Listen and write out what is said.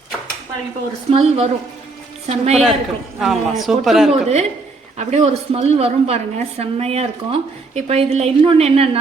பாருங்க, இப்போ ஒரு ஸ்மெல் வரும், செம்மையாக இருக்கும். ஆமாம், சூப்பராக இருக்கும். போது அப்படியே ஒரு ஸ்மெல் வரும் பாருங்க, செம்மையாக இருக்கும். இப்போ இதில் இன்னொன்று என்னென்னா,